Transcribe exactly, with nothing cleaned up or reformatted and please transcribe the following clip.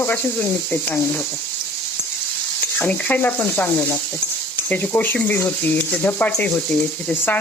हो का, शिजून निघते चांगलं होतं आणि खायला पण चांगलं लागतं. त्याची कोशिंबीर होती, त्याचे धपाटे होते, त्याचे सांड.